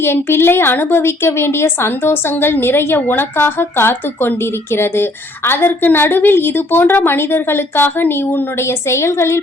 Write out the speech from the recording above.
என் பிள்ளை அனுபவிக்க வேண்டிய சந்தோஷங்கள் நிறைய உனக்காக காத்து கொண்டிருக்கிறது. அதற்கு நடுவில் இது போன்ற மனிதர்களுக்காக நீ உன்னுடைய செயல்களில்